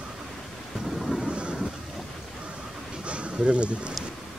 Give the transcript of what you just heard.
Göremedim.